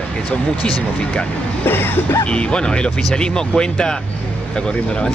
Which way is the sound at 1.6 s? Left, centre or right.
Left.